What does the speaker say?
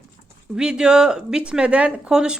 Video bitmeden konuş.